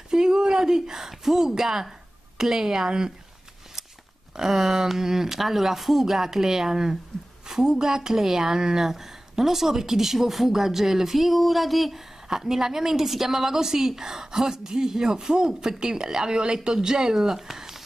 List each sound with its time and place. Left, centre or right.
0.1 s a sound: centre
0.5 s a woman's voice: centre
4.4 s a woman's voice: centre
12.3 s a woman's voice: centre